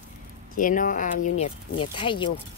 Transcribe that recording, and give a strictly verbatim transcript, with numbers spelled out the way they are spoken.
Chị nó à yêu nhiệt nhiệt thay yêu.